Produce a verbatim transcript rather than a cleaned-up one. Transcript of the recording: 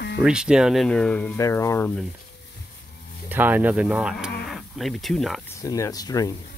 Reach down in her bare arm and tie another knot, maybe two knots in that string.